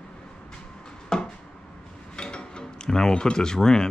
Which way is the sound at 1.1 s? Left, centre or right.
Centre.